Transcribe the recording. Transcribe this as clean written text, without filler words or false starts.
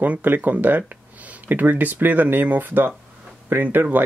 Click on that. It will display the name of the printer,